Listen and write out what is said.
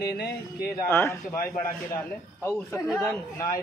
लेने के राम के भाई बड़ा के रहले। और शत्रुघ्न। ना।